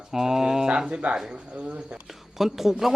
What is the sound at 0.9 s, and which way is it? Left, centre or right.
Speech, right.